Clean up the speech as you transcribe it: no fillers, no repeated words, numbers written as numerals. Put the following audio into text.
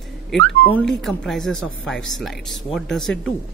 It only comprises of 5 slides. What does it do?